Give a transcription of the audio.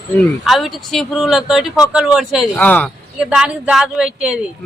అవిటికి చీపురులతోటి పొక్కలు పొడిచేది. ఇక దానికి జాజు పెట్టేది.